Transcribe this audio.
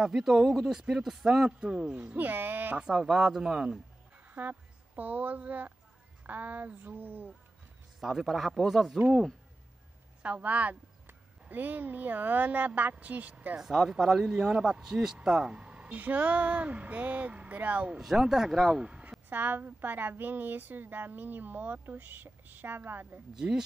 Vitor Hugo do Espírito Santo. É. Tá salvado, mano. Raposa Azul. Salve para a Raposa Azul. Salvado. Liliana Batista. Salve para Liliana Batista. Jandergrau. Jandergrau. Salve para Vinícius da Minimoto Chavada. De